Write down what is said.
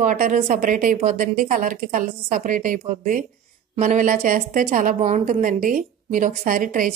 Water separate అయిపోద్దండి, కలర్కి colour separate అయిపోద్ది. మనం ఇలా చేస్తే చాలా బాగుంటుందండి. మీరు ఒకసారి ట్రై.